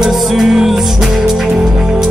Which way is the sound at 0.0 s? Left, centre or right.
Centre.